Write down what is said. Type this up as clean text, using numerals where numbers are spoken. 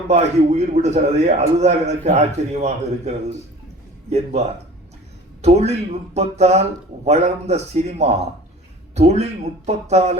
உயிர் விடுகிறதே, அதுதான் எனக்கு ஆச்சரியமாக இருக்கிறது என்பார். தொழில்நுட்பத்தால் வளர்ந்த சினிமா தொழில்நுட்பத்தாலே.